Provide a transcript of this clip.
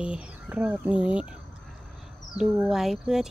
รอบนี้ ดูไว้เพื่อ